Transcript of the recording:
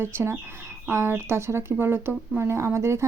যাচ্ছে না। আর তাছাড়া কী বলতো, মানে আমাদের এখানে।